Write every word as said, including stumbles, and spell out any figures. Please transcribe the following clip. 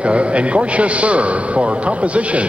And Gorsha Sir for composition.